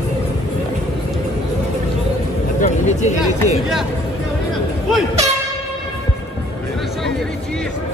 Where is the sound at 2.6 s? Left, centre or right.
Left.